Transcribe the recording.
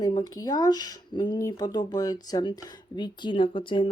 Макіяж. Мені подобається відтінок оцей.